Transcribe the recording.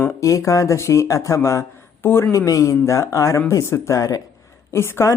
ಏಕಾದಶಿ ಅಥವಾ ಪೂರ್ಣಿಮೆಯಿಂದ ಆರಂಭಿಸುತ್ತಾರೆ. ಇಸ್ಕಾನ್.